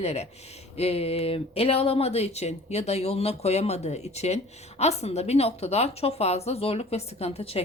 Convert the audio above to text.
Ele alamadığı için ya da yoluna koyamadığı için aslında bir noktada çok fazla zorluk ve sıkıntı çekti.